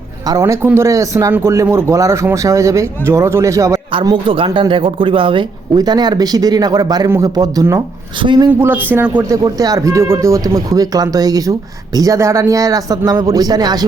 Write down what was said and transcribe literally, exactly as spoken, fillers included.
আর অনেকক্ষণ ধরে স্নান করলে মোর গলারও সমস্যা হয়ে যাবে, জ্বরও চলে এসে আবার, আর মুখ তো গান টান রেকর্ড করিবা হবে। ওইটানে আর বেশি দেরি না করে বাড়ির মুখে পথ ধন্য। সুইমিং পুলত স্নান করতে করতে আর ভিডিও করতে করতে মুই খুবই ক্লান্ত হয়ে গেছু। ভিজা দেহাটা নিয়ে রাস্তাত নামে পড়ি। ওইটানে আসি।